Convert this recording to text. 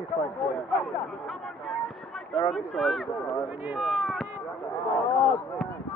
They're undersized at the moment. Yeah.